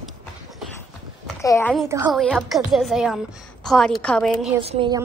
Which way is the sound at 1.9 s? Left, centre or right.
Centre.